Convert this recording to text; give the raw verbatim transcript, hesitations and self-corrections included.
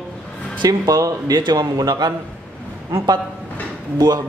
Simple, dia cuma menggunakan empat buah.